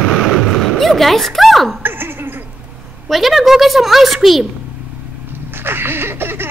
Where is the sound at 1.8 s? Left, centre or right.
Right.